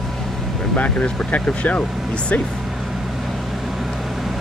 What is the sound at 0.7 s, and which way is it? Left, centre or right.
Speech, left.